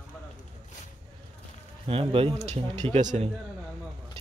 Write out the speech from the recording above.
হ্যাঁ ভাই, ঠিক আছে নি?